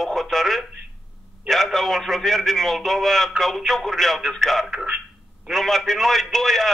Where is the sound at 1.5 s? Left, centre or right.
Centre.